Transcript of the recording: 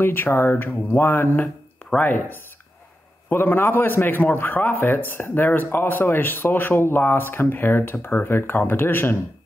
Charge one price. While the monopolist makes more profits, there is also a social loss compared to perfect competition.